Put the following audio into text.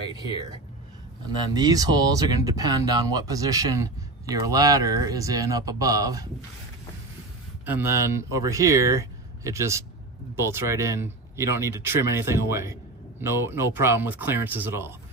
Right here. And then these holes are going to depend on what position your ladder is in up above. And then over here, it just bolts right in. You don't need to trim anything away. No problem with clearances at all.